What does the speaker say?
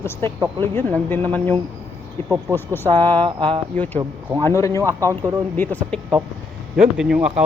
Sa TikTok, yun lang din naman yung ipopost ko sa YouTube. Kung ano rin yung account ko roon dito sa TikTok, yun din yung account.